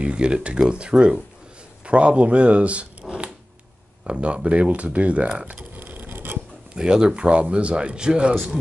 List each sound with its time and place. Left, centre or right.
0.0 s speech: right
5.4 s a sound: right
6.3 s speech: centre